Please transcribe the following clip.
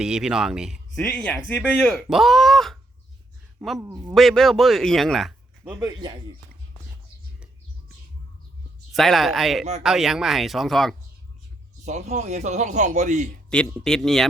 ตีพี่น้องนี่ สีอีหยังสีเบเยอร์ บ่มาเบ้เบ้เบ้อีหยังล่ะ เบอร์อีหยังอีก ใส่ละไอเอาอีหยังมาให้สองทอง สองท่องอีหยังสองท่องท่องบอดี ติดติดเนี่ย